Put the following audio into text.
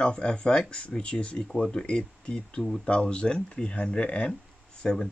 Of fx, which is equal to 82,370.